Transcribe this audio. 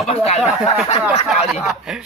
Kali. Kali.